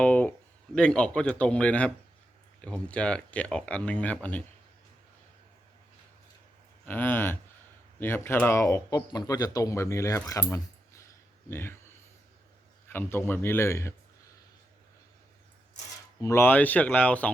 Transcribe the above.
เด้งออกก็จะตรงเลยนะครับ เดี๋ยวผมจะแกะออกอันนึงนะครับ อันนี้ นี่ครับ ถ้าเราเอาออกปุ๊บมันก็จะตรงแบบนี้เลยครับ คันมัน นี่ คันตรงแบบนี้เลยครับ ผมร้อยเชือกราวสอง